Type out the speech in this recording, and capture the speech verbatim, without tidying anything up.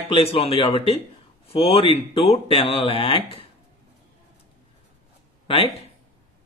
ప్లేస్లో ఉంది కాబట్టి four into ten lakh, right?